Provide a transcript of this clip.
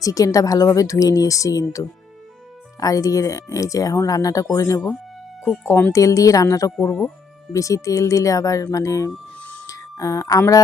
চিকেনটা ভালোভাবে ধুয়ে নিয়ে এসেছি কিন্তু। আর এদিকে এই যে এখন রান্নাটা করে নেব। খুব কম তেল দিয়ে রান্নাটা করব, বেশি তেল দিলে আবার মানে আমরা।